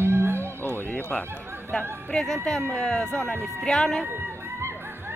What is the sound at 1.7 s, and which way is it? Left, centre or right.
Speech, centre.